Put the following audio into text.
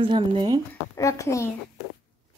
हमने रख लिए हैं।